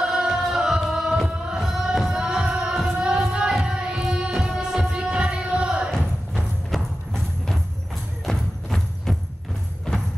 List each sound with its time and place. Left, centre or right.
0.0 s music: centre
6.7 s clip-clop: centre
8.3 s music: centre